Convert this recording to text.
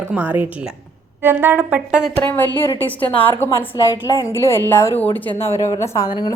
മാറിയിട്ടില്ല. ഇതെന്താണ് പെട്ടെന്ന് ഇത്രയും വലിയൊരു ട്വിസ്റ്റ് എന്ന് ആർക്കും മനസ്സിലായിട്ടില്ല. എങ്കിലും എല്ലാവരും ഓടിച്ചെന്ന് അവരവരുടെ സാധനങ്ങൾ.